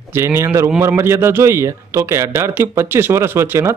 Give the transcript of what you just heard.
જેની અંદર ઉંમર મર્યાદા જોઈએ તો કે 18થી 25 વર્ષ વચ્ચેના.